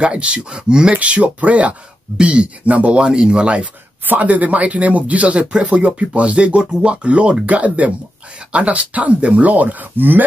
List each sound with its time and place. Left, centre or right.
0.0 s speech: right
3.0 s speech: centre
4.0 s speech: right